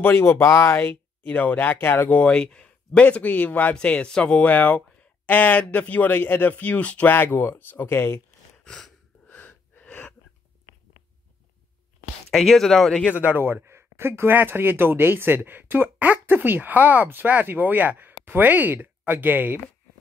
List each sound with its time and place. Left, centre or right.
0.0 s speech: left
2.0 s speech: left
4.5 s speech: left
7.1 s speech: left
8.6 s a sound: centre
9.3 s gasp: left
12.3 s speech: centre
13.4 s speech: right